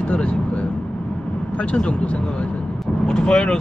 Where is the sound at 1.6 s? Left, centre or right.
Left.